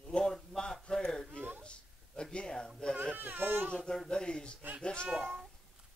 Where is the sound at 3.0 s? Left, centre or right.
Right.